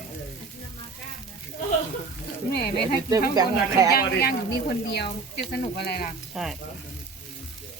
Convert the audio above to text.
แหมไม่ถ้ากินข้างบนย่างย่างอยู่นี่คนเดียว จะสนุกอะไรล่ะ ใช่